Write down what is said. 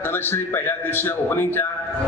धनश्री पहिल्या दिवशी ओपनिंगच्या.